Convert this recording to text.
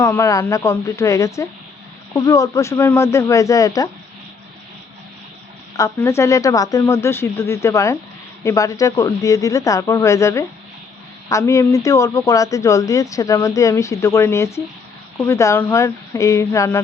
আমার রান্না কমপ্লিট হয়ে গেছে। খুবই অল্প সময়ের মধ্যে হয়ে যায় এটা। আপনারা চাইলে এটা ভাতের মধ্যেও সিদ্ধ দিতে পারেন। এই বাটিটা দিয়ে দিলে তারপর হয়ে যাবে। আমি এমনিতেও অল্প কড়াতে জল দিয়ে সেটার মধ্যে আমি সিদ্ধ করে নিয়েছি। খুবই দারুণ হয় এই রান্না।